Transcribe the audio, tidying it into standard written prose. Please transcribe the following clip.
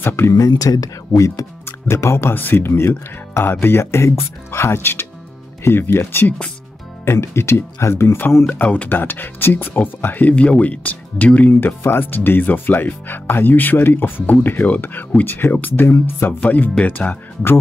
Supplemented with the pawpaw seed meal, their eggs hatched heavier chicks. And it has been found out that chicks of a heavier weight during the first days of life are usually of good health, which helps them survive better, grow.